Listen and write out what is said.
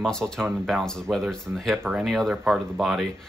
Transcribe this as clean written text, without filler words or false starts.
Muscle tone imbalances, whether it's in the hip or any other part of the body.